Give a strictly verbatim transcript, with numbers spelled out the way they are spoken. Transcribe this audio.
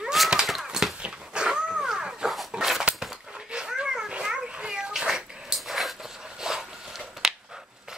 More! More! Baby Elmo loves you.